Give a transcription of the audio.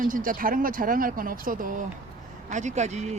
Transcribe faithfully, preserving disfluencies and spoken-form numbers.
진짜 다른 거 자랑할 건 없어도 아직까지.